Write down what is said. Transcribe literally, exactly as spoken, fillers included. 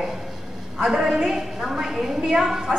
ಅದರಲ್ಲಿ ನಮ್ಮ India first.